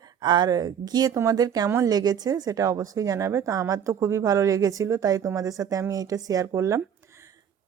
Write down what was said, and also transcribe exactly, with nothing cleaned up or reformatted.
আর গিয়ে তোমাদের কেমন লেগেছে সেটা অবশ্যই জানাবে। তো আমার তো খুবই ভালো লেগেছিলো, তাই তোমাদের সাথে আমি এটা শেয়ার করলাম।